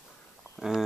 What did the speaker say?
And